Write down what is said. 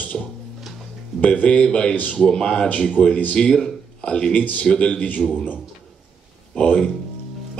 Beveva il suo magico elisir all'inizio del digiuno. Poi.